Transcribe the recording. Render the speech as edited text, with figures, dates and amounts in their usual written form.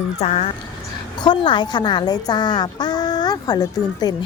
จ้า คนหลายขนาดเลยจ้า ป๊าด ข้อยละตื่นเต้น